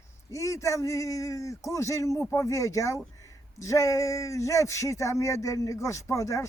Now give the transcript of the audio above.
I tam kuzyn mu powiedział, że ze wsi tam jeden gospodarz.